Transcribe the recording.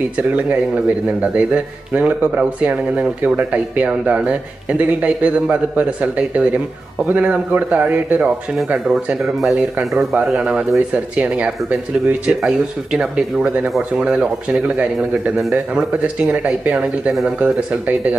ഫീച്ചറുകളും കാര്യങ്ങളും വരുന്നുണ്ട്. അതായത് നിങ്ങളിപ്പോൾ ബ്രൗസ് ചെയ്യുകയാണെങ്കിൽ നിങ്ങൾക്ക് ഇവിടെ ടൈപ്പ് ചെയ്യാവുന്നതാണ്. എന്തെങ്കിലും ടൈപ്പ് ചെയ്തുമ്പോൾ അതിപ്പോൾ റിസൾട്ടായിട്ട് വരും. ഒപ്പം തന്നെ നമുക്കിവിടെ താഴെയായിട്ട് ഒരു ഓപ്ഷനും കൺട്രോൾ സെൻറ്ററും അല്ലെങ്കിൽ ഒരു കൺട്രോൾ ബാർ കാണാം. അതുവഴി സെർച്ച് ചെയ്യുകയാണെങ്കിൽ ആപ്പിൾ പെൻസിൽ ഉപയോഗിച്ച് iOS 15 അപ്ഡേറ്റിലൂടെ തന്നെ കുറച്ചും കൂടെ നല്ല ഓപ്ഷനുകളും കാര്യങ്ങളും കിട്ടുന്നുണ്ട്. നമ്മളിപ്പോൾ ജസ്റ്റ് ഇങ്ങനെ ടൈപ്പ് ചെയ്യുകയാണെങ്കിൽ തന്നെ നമുക്കത് റിസൾട്ടായിട്ട്